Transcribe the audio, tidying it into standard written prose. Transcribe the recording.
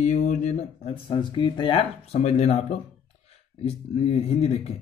संस्कृत है यार, समझ लेना आप लोग। इस हिंदी देखें।